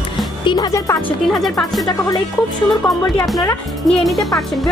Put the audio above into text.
3500 টাকা হলে এই খুব সুন্দর কম্বলটি আপনারা নিয়ে নিতে পারছেন।